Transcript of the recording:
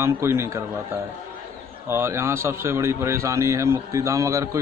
काम कोई नहीं कर पाता है। और यहाँ सबसे बड़ी परेशानी है मुक्तिधाम। अगर कोई।